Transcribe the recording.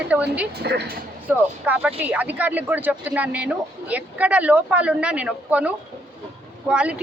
ఉంది. సో కాబట్టి అధికారులకు కూడా చెప్తున్నాను నేను, ఎక్కడ లోపాలున్నా నేను ఒప్పుకోను. క్వాలిటీ.